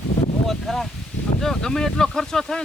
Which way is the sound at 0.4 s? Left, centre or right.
Centre.